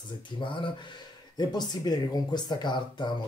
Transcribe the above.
Settimana. È possibile che con questa carta